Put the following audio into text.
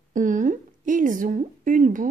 Ont, ils ont une bouche.